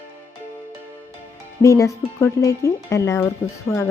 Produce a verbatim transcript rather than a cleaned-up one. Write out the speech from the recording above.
Beena's food കോർട്ടിലേക്ക് എല്ലാവർക്കും സ്വാഗതം.